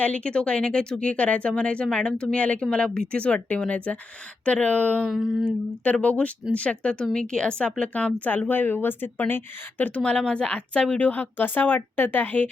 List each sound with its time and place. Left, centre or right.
0.0 s speech: left
5.0 s a sound: centre
5.5 s speech: left
10.0 s speech: centre